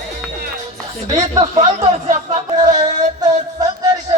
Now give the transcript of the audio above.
स्मित fighters या आहेत संघर्ष.